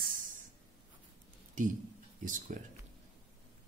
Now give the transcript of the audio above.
T square.